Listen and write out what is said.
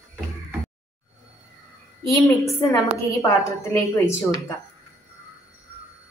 ഈ മിക്സ് നമുക്ക് ഈ പാത്രത്തിലേക്ക് ഒഴിച്ചു കൊടുക്കാം.